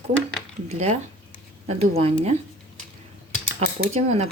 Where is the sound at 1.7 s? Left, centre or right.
Right.